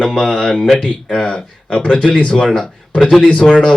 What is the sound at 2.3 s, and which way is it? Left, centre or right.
Speech, left.